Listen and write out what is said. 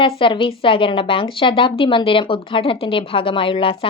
Service സഹകരണ bank ശതാബ്ദി മന്ദിരം ഉദ്ഘാടനത്തിന്റെ ഭാഗമായുള്ള.